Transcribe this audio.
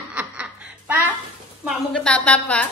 Pak, makmu ketatap, Pak.